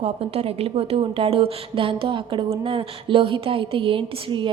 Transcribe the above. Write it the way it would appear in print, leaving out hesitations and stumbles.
కోపంతో రగిలిపోతూ ఉంటాడు. దాంతో అక్కడ ఉన్న లోహిత అయితే ఏంటి శ్రీ?